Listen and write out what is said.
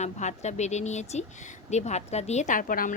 ভাতটা বেড়ে নিয়েছি, দিয়ে ভাতটা দিয়ে তারপর আমরা।